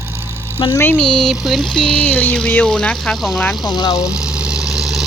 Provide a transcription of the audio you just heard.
มันไม่มีพื้นที่รีวิวนะคะของร้านของเรา